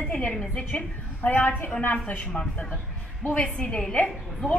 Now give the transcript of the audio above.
Gazetelerimiz için hayati önem taşımaktadır. Bu vesileyle zor